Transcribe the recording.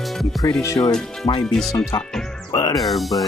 I'm pretty sure it might be some type of butter, but